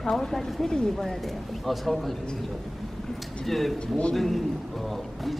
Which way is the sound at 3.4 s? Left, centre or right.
Centre.